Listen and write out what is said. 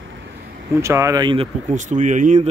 Muita área ainda por construir ainda.